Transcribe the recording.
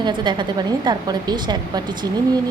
গেছে, দেখাতে পারিনি। তারপরে বেশ এক বাটি চিনি নিয়ে।